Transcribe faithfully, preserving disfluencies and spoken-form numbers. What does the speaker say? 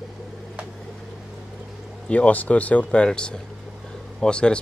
ये ऑस्कर्स है और पैरेट्स है। ऑस्कर।